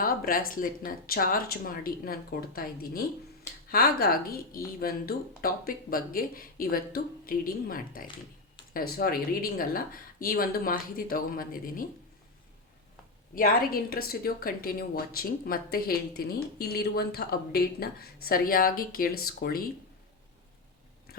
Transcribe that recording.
ಬ್ರಾಸ್ಲೆಟ್ನ charge ಮಾಡಿ ನಾನು ಕೊಡ್ತಾ ಇದ್ದೀನಿ. ಹಾಗಾಗಿ ಈ ಒಂದು ಟಾಪಿಕ್ ಬಗ್ಗೆ ಇವತ್ತು ರೀಡಿಂಗ್ ಮಾಡ್ತಾ ಇದ್ದೀನಿ. ಸಾರಿ, ರೀಡಿಂಗ್ ಅಲ್ಲ, ಈ ಒಂದು ಮಾಹಿತಿ ತೊಗೊಂಬಂದಿದ್ದೀನಿ. ಯಾರಿಗೆ ಇಂಟ್ರೆಸ್ಟ್ ಇದೆಯೋ ಕಂಟಿನ್ಯೂ ವಾಚಿಂಗ್. ಮತ್ತೆ ಹೇಳ್ತೀನಿ, ಇಲ್ಲಿರುವಂಥ ಅಪ್ಡೇಟ್ನ ಸರಿಯಾಗಿ ಕೇಳಿಸ್ಕೊಳ್ಳಿ.